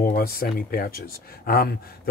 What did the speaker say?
Sami pouches. The